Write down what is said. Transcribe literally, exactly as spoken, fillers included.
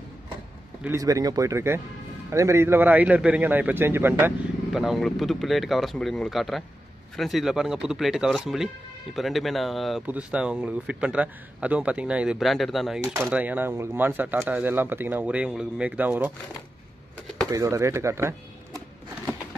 Release பேரிங்கும் போயிட்டுருக்கு. அதேமாதிரி இதில் வர ஐட்லர் பேரிங்கை நான் இப்போ சேஞ்ச் பண்ணிட்டேன். இப்போ நான் உங்களுக்கு புது plate cover assembly உங்களுக்கு காட்டுறேன். ஃப்ரெண்ட்ஸ், இதில் பாருங்கள், புது plate cover assembly. இப்போ ரெண்டுமே நான் புதுசு தான் உங்களுக்கு ஃபிட் பண்ணுறேன். அதுவும் பார்த்தீங்கன்னா இது பிராண்டட் தான் நான் யூஸ் பண்ணுறேன். ஏன்னா உங்களுக்கு மான்சா, டாட்டா இதெல்லாம் பார்த்தீங்கன்னா ஒரே உங்களுக்கு மேக் தான் வரும். இப்போ இதோட ரேட்டு காட்டுறேன்.